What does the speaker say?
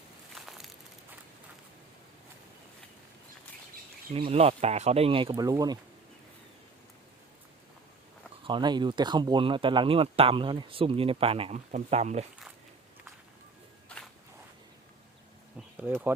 นี่มันลอดตาเขาได้ยังไงก็ไม่รู้นี่ เขาน่าจะดูแต่ข้างบนนะแต่หลังนี้มันต่ำแล้วนี่ซุ่มอยู่ในป่าหนามต่ำๆเลย เลยพอ